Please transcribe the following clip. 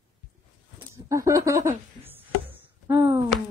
Oh.